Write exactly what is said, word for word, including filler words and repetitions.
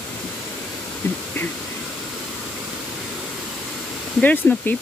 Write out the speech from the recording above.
There's no people.